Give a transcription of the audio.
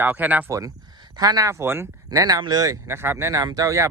เอาแค่หน้าฝน ถ้าหน้าฝนแนะนำเลยนะครับ แนะนำเจ้าหญ้า